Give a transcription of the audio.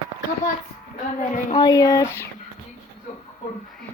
Kapat kamerayı. Hayır.